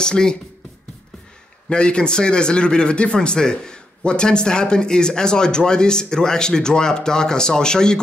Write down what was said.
Now you can see there's a little bit of a difference there. What tends to happen is as I dry this, it'll actually dry up darker. So I'll show you